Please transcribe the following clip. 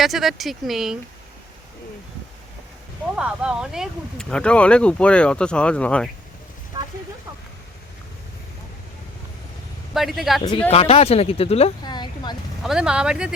আছে তার ঠিক নেই। ও বাবা, অনেক উঁচু। ওটা অনেক উপরে, অত সহজ নয়। বাড়িতে গাছ ছিল। কি কাঁটা আছে নাকি তেঁতুলে? হ্যাঁ, একটু মাঝে আমাদের মা বাড়িতে।